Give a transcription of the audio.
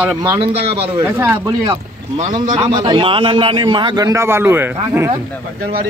महानंदा का बालू है। ऐसा बोलिए आप। महानंदा का बालू। महानंदा नहीं, महागंडा बालू है। सज्जनवाड़ी।